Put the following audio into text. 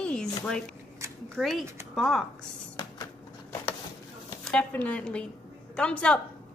Like, great box. Definitely thumbs up.